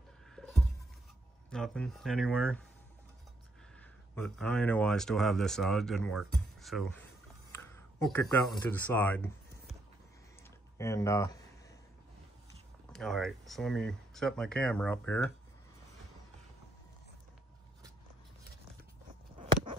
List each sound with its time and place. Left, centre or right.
0.4 s a sound: centre
1.5 s speech: centre
3.8 s speech: centre
10.8 s speech: centre
12.9 s speech: centre